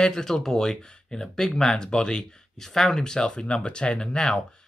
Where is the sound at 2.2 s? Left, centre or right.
Centre.